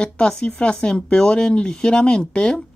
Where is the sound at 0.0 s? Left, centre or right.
Centre.